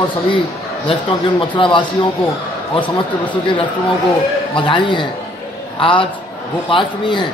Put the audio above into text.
और सभी वैष्णव जन मथुरा वासियों को और समस्त विश्व के वैष्णवों को बधाई है। आज गोपाष्टमी है।